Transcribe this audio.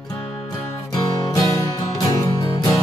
(no speech)